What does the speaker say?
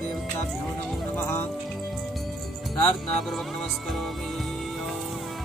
देवताभ्यो नमो नमः। प्रार्थनापूर्वक नमस्करोमि।